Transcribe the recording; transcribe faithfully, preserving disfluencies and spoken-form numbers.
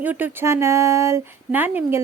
YouTube channel. ನಾನು ನಿಮಗೆಲ್ಲ.